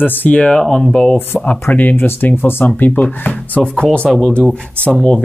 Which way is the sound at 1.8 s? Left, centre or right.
Left.